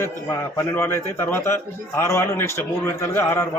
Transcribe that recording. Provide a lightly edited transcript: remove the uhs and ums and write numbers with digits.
12 వాళ్ళు అయితే తర్వాత 6 వాళ్ళు, నెక్స్ట్ 3 విడతలుగా 6 6.